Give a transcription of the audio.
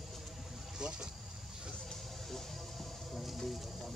គាត់